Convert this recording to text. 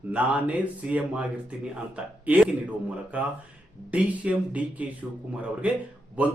ನಾನೇ ಸಿಎಂ ಆಗಿರ್ತೀನಿ ಅಂತ ಹೇಳಿಕೆ ನೀಡುವ ಮೂಲಕ ಡಿಸಿಎಂ ಡಿಕೆ ಶಿವಕುಮಾರ್ ಅವರಿಗೆ ಒಂದು.